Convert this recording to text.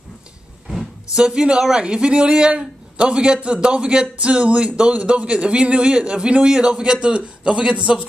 So if you know, all right, if you're new here, don't forget if you're new here, don't forget to subscribe.